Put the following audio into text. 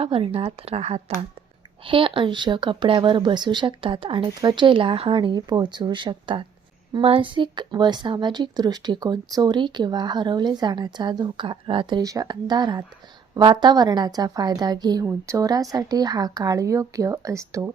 वातावरणात राहतात. हे अंश कपड्यावर बसू शकतात आणि त्वचेला हानी पोहोचवू शकतात. मानसिक व सामाजिक दृष्टिकोन. चोरी किंवा हरवले जाण्याचा धोका. रात्रीच्या अंधारात वातावरणाचा फायदा घेऊन चोरासाठी हा काळ योग्य असतो.